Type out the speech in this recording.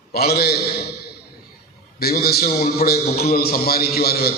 വളരെ ദൈവദശകം ഉൾപ്പെടെ ബുക്കുകൾ സമ്മാനിക്കുവാനും.